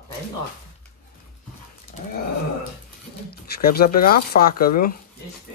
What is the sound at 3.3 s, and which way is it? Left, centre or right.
Speech, left.